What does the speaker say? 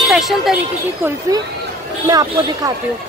Special तरीके की कुल्फ़ी मैं आपको दिखाती हूँ।